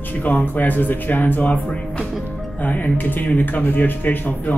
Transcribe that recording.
Qigong classes that John's offering and continuing to come to the educational film.